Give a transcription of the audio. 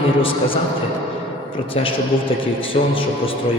І розказати про це, що був такий ксьондз, що построїв.